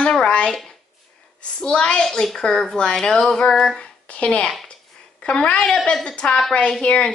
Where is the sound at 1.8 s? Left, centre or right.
Left.